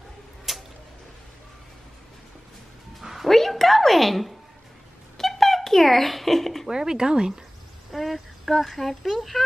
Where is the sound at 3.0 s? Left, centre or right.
Centre.